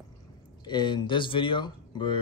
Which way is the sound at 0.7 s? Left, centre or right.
Centre.